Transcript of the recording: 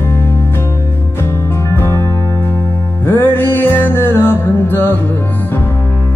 Heard he ended up in Douglas.